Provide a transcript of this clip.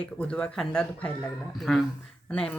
एक उजवा खांदा दुखायला लागला. नाही.